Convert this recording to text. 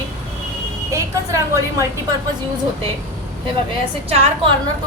एकच रांगोळी multipurpose use होते. हे बघा, हे असे चार कॉर्नर.